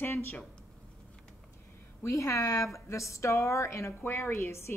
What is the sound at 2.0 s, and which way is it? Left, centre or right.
Speech, left.